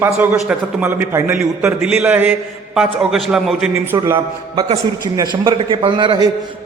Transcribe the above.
5 August त्याचं तुम्हाला मी finally उत्तर दिलेलं आहे. 5 ऑगस्टला मौजे निमसोडला बकासूर चिमण्या 100% पाळणार आहे.